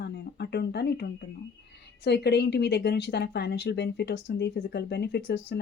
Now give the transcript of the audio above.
నేను అటు ఉంటాను, ఇటు ఉంటున్నాను. సో ఇక్కడ ఏంటి, మీ దగ్గర నుంచి తనకు ఫైనాన్షియల్ బెనిఫిట్ వస్తుంది, ఫిజికల్ బెనిఫిట్స్ వస్తున్నాయి.